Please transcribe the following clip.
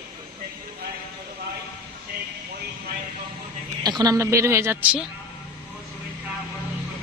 এখন আমরা বের হয়ে যাচ্ছি।